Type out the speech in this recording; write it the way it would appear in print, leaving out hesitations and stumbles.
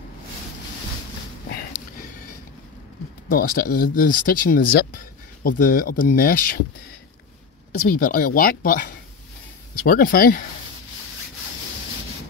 Not the stitching the zip of the mesh. It's a wee bit out of whack, but it's working fine.